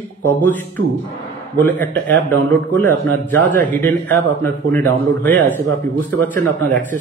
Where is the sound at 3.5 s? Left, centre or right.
Right.